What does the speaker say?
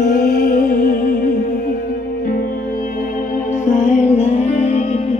Firelight.